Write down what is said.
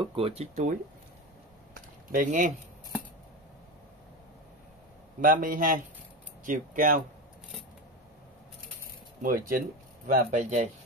Của chiếc túi. Bề ngang 32, chiều cao 19 và bề dày.